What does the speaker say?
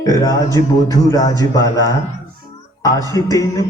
রাজবধূ রাজবালা আসিতেন।